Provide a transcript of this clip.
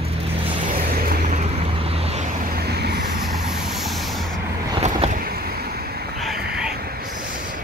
Alright.